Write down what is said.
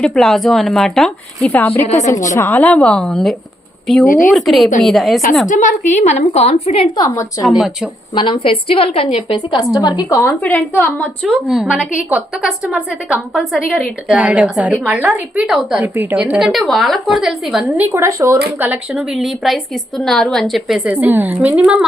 Palazzo అన్నమాట. ఈ fabric అసలు చాలా బాగుంది, ప్యూర్ క్రేప్ మీద. Yes ma'am. Customer కి మనం కాన్ఫిడెంట్ తో అమ్మొచ్చు. అమ్మొచ్చు. మనం ఫెస్టివల్ కని చెప్పేసి కస్టమర్ కి కాన్ఫిడెంట్ తో అమ్మొచ్చు. మనకి కొత్త కస్టమర్స్ అయితే కంపల్సరీగా అవుతారు. మళ్ళా రిపీట్ అవుతారు. Repeat అవుతారు. ఎందుకంటే వాళ్ళకు కూడా తెలుసు, ఇవన్నీ కూడా షోరూమ్ కలెక్షన్, వీళ్ళు ఈ ప్రైస్ కి ఇస్తున్నారు అని చెప్పేసి మినిమం.